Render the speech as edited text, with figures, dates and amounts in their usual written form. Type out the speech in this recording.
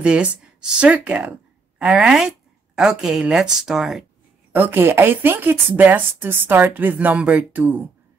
This circle. Alright? Okay, let's start. Okay, I think it's best to start with number 2.